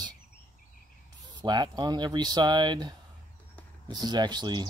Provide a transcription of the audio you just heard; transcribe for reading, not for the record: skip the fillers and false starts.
Flat on every side. This is actually